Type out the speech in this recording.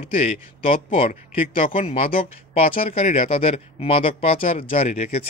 করতে তৎপর, ঠিক তখন মাদক পাচারকারীরা তাদের মাদক পাচার জারি রেখেছে।